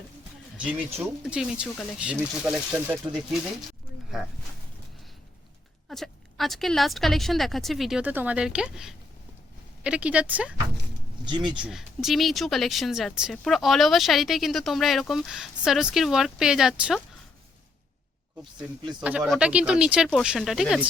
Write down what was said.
Jimmy Choo. Jimmy Choo collection. Jimmy Choo কালেকশনটা একটু দেখিয়ে দিই। হ্যাঁ। আচ্ছা, আজকে লাস্ট কালেকশন দেখাচ্ছি ভিডিওতে তোমাদেরকে। এটা কি যাচ্ছে? জিমিচু। Jimmy Choo collection যাচ্ছে। পুরো অল ওভার শাড়িতে কিন্তু তোমরা এরকম সরস্কির ওয়ার্ক পেয়ে যাচ্ছ। খুব সিম্পলি। আচ্ছা, ওটা কিন্তু নিচের পোর্শনটা, ঠিক আছে?